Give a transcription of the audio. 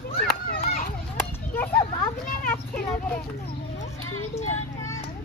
कैसे भागने में अच्छे लग रहे हैं।